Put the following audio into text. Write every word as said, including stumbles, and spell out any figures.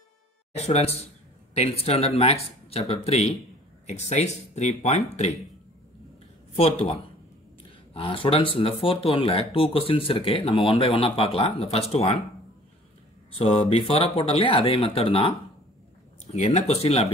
Students, tenth standard maths chapter three, exercise three point three, fourth one. Students, இந்த fourth ஒன்ல two questions இருக்கு. நம்ம one by ஒன்னாக பார்க்கலாம். இந்த first one, so பிஃபோராக போட்டாலே அதே மெத்தட் தான். என்ன கொஸ்டின்ல?